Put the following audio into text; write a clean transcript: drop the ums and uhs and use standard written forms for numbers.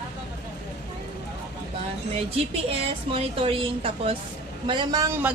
Diba? May GPS monitoring, tapos malamang.